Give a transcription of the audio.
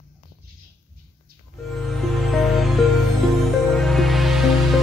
(no speech)